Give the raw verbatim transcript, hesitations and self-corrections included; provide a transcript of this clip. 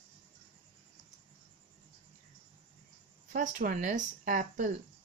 First one is apple.